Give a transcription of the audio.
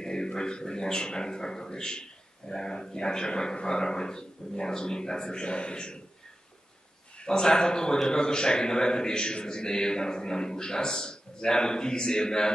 Hogy ilyen sokan itt vagytok, és kíváncsiak vagytok arra, hogy milyen az új inflációs jelentésünk. Az látható, hogy a gazdasági növekedésünk az idei évben az dinamikus lesz. Az elmúlt 10 évben.